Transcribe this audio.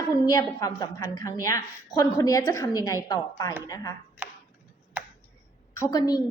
คุณเงียบกับความสัมพันธ์ครั้งนี้คนคนนี้จะทำยังไงต่อไปนะคะ เขาก็นิ่ง